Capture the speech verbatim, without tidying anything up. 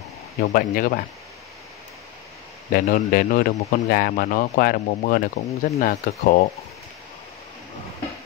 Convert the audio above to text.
nhiều bệnh nha các bạn. Để nuôi, để nuôi được một con gà mà nó qua được mùa mưa này cũng rất là cực khổ.